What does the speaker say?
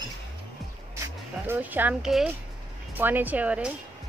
तो शाम के 5:45 हो रहे।